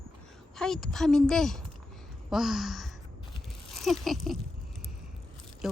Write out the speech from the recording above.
화이트 팜인데 와.